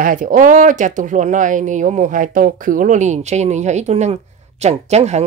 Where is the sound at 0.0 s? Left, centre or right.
Right.